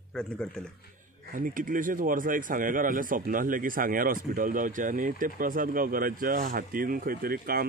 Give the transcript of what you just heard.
प्रयत्न करतले. आनी कितलेशेच वर्सां एक सांगेकारालें सपन आसलें की सांग्यार हॉस्पिटल जावचें आनी ते प्रसाद गांवकाराच्या हातीन खंय तरी काम.